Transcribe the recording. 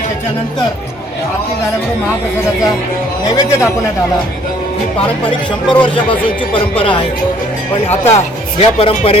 त्याच्यानंतर आरती झाल्याबरोबर महाप्रसादाचा नैवेद्य दाखवण्यात आला. ही पारंपरिक 100 वर्षापासूनची परंपरा आहे, पण आता या परंपरे.